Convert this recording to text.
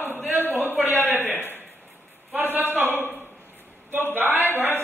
उपदेश बहुत बढ़िया देते हैं, पर सच कहूं तो गाय भैंस।